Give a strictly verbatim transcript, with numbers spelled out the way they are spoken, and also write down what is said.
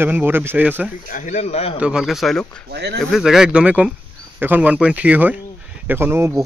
Seven বহুতে বিচাৰি আছে। তো ভালকৈ চাই লওক। এইফালে জেগা একদমেই কম। এখন one point three হয়, এখনো।